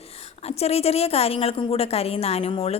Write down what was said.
ചെറിയ ചെറിയ കാര്യങ്ങൾക്കും കൂടെ കരയുന്ന അനുമോൾ.